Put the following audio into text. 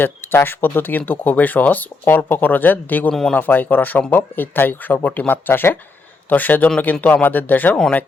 চাষ পদ্ধতি কিন্তু খুবই সহজ, অল্প খরচে দ্বিগুণ মুনাফাই করা সম্ভব এই থাই সরপুঁটি মাছ চাষে। তো সেজন্য কিন্তু আমাদের দেশের অনেক।